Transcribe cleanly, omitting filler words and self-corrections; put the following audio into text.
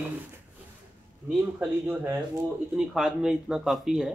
नीम खली जो है वो इतनी खाद में इतना काफ़ी है।